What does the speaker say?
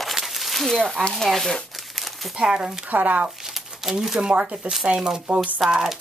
Here I have it, the pattern cut out, and you can mark it the same on both sides.